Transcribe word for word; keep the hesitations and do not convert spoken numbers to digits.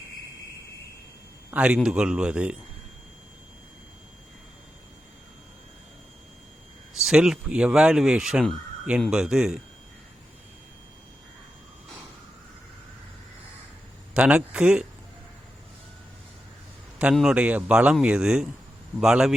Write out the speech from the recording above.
அறிந்து கொள்வது. Self evaluation என்பது தனக்கு தன்னுடைய பலம் எது, பலவீனம்.